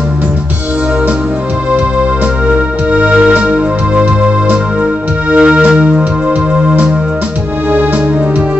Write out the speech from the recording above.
(no speech)